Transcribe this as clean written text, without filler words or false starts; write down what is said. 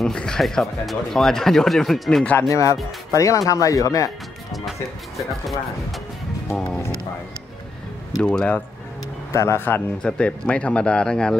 ใครครับของอาจารย์ยศหนึ่งคันใช่ไหมครับตอนนี้กำลังทำอะไรอยู่ครับเนี่ย เอามา set up ช่วงล่างครับ อ๋อ ดูแล้วแต่ละคัน step ไม่ธรรมดาทั้งนั้น